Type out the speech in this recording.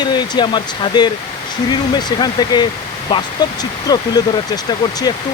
রয়েছি আমার ছাদের সিঁড়ি রুমে, সেখান থেকে বাস্তব চিত্র তুলে ধরার চেষ্টা করছি একটু।